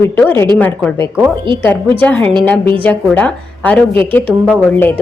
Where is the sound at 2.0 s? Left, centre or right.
Centre.